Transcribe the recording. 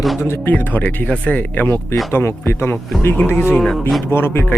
লোকজন যে পীর ধরে, ঠিক আছে, এমক পীর তমক পীর তমক পীর, পীর কিন্তু কিছুই না। পীর বড় পীর।